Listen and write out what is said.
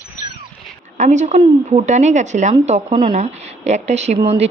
আমি যখন ভুটানে গেছিলাম তখনও না একটা শিব মন্দির।